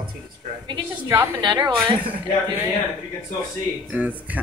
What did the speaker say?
Too distracted. We can just drop another one. Yeah, if you can, if you can still see. And it's kind